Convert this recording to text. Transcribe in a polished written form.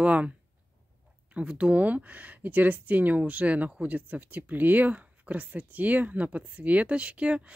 В дом. Эти растения уже находятся в тепле, в красоте, на подсветочке.